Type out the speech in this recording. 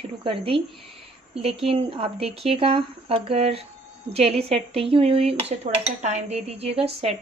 शुरू कर दी, लेकिन आप देखिएगा अगर जेली सेट नहीं हुई उसे थोड़ा सा टाइम दे दीजिएगा सेट।